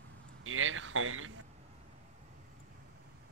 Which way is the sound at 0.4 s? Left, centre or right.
Right.